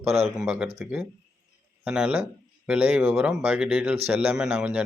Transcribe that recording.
சூப்பராக இருக்கும் பார்க்குறதுக்கு. அதனால் விலை விவரம் பாக்கி டீட்டெயில்ஸ் எல்லாமே நான் கொஞ்சம்.